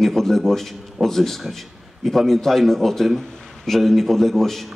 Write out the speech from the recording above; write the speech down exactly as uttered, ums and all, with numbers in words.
Niepodległość odzyskać. I pamiętajmy o tym, że niepodległość